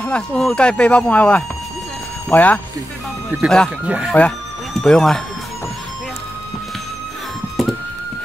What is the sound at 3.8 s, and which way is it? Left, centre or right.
Speech, centre.